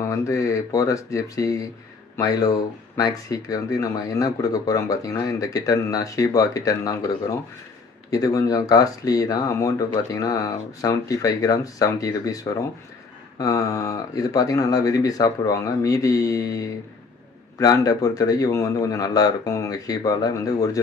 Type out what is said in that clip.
வந்து porous ஜெப்சி Milo மேக்ஸிக்கு வந்து நம்ம என்ன கொடுக்க போகிறோம் பார்த்தீங்கன்னா, இந்த கிட்டன் தான், ஷீபா கிட்டன் தான் கொடுக்குறோம். இது கொஞ்சம் காஸ்ட்லி தான். அமௌண்ட்டு பார்த்தீங்கன்னா 75 கிராம்ஸ் 70 ருபீஸ் வரும். இது பார்த்திங்கன்னா நல்லா விரும்பி சாப்பிடுவாங்க. மீதி பிராண்டை பொறுத்த வரைக்கும் இவங்க வந்து கொஞ்சம் நல்லாயிருக்கும். இவங்க ஷீபாவில் வந்து ஒரிஜினல்.